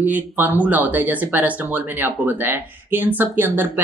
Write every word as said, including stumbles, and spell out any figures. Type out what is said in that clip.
एक फार्मूला होता है, जैसे पैरासिटामोल मैंने आपको बताया कि इन सब के अंदर।